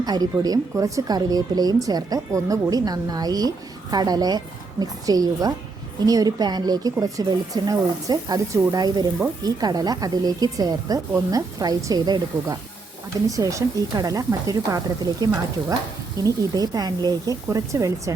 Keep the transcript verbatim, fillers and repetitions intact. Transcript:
അരിപ്പൊടിയും കുറച്ച് കറിവേപ്പിലയും ചേർത്ത് ഒന്നുകൂടി നന്നായി കടല മിക്സ് ചെയ്യുക. ഇനി ഒരു പാനിലേക്ക് കുറച്ച് വെളിച്ചെണ്ണ ഒഴിച്ച് അത് ചൂടായി വരുമ്പോൾ ഈ കടല അതിലേക്ക് ചേർത്ത് ഒന്ന് ഫ്രൈ ചെയ്തെടുക്കുക. അതിനുശേഷം ഈ കടല മറ്റൊരു പാത്രത്തിലേക്ക് മാറ്റുക. ഇനി ഇതേ പാനിലേക്ക് കുറച്ച് വെളിച്ചെണ്ണ.